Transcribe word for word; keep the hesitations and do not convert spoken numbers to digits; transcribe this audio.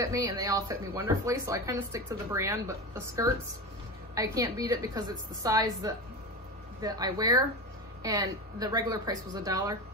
Me, and they all fit me wonderfully, so I kind of stick to the brand, but the skirts, I can't beat it because it's the size that, that I wear, and the regular price was a dollar.